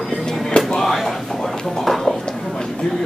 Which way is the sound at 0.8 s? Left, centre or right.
Centre.